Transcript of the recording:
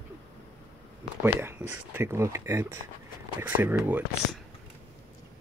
But yeah, let's take a look at Xavier Woods.